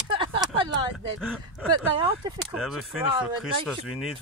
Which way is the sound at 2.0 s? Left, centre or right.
Centre.